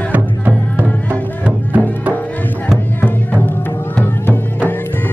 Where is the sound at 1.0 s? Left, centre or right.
Centre.